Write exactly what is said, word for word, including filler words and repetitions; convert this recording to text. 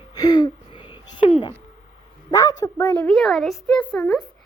Şimdi daha çok böyle videolar istiyorsanız.